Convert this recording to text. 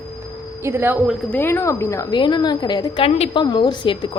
இதில் உங்களுக்கு வேணும் அப்படின்னா, வேணும்னா கிடையாது, கண்டிப்பாக மோர் சேர்த்துக்கணும்.